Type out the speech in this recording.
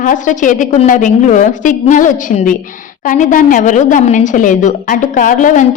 సహస్ర చేతికున్న రింగ్లో సిగ్నల్ వచ్చింది. కానీ దాన్ని ఎవరూ గమనించలేదు. అటు కారులో.